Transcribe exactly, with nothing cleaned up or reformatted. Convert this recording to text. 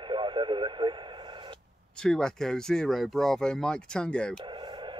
two Echo zero Bravo Mike Tango.